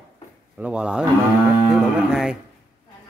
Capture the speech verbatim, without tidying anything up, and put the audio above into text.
Nó bò lỡ thì thiếu đủ mét hai.